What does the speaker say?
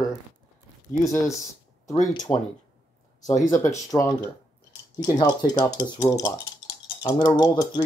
Uses 320, so he's a bit stronger. He can help take out this robot. I'm going to roll the 3.